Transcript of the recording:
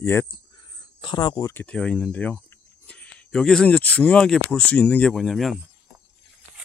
옛 터라고 이렇게 되어 있는데요. 여기에서 이제 중요하게 볼 수 있는 게 뭐냐면,